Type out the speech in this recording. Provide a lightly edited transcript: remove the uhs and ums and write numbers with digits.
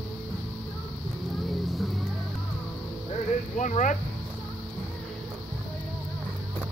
There it is, one rep.